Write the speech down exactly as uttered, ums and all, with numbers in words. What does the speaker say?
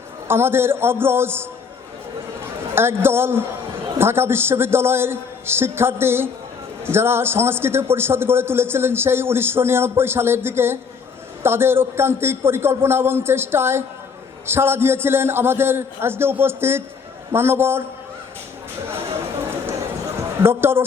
আমাদের অগ্রজ একদল ঢাকা বিশ্ববিদ্যালয়ের শিক্ষার্থী যারা সংস্কৃতি পরিষদ গড়ে তুলেছিলেন সেই উনিশশো নিরানব্বই সালের দিকে, তাদের ঐকান্তিক পরিকল্পনা এবং চেষ্টায় সাড়া দিয়েছিলেন আমাদের আজকে উপস্থিত মান্যবর ডক্টর।